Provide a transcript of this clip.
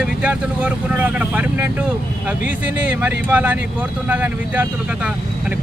విద్యార్థులు కోరుకున్నాడు అక్కడ పర్మనెంట్ వీసీని మరి ఇవ్వాలని కోరుతున్నా కానీ విద్యార్థులు గత.